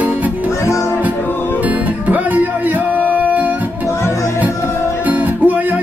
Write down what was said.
Woyoyo.